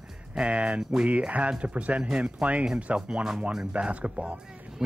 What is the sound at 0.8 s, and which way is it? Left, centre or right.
Speech, centre.